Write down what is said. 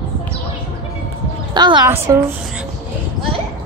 That was awesome.